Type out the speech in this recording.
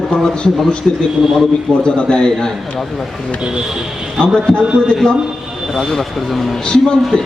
বাংলাদেশের মানুষদেরকে কোনো মানবিক মর্যাদা দেয় নাই। রাজু ভাস্কর্য। আমরা খেয়াল করে দেখলাম রাজু ভাস্কর্য মনে হয়। সীমান্তে।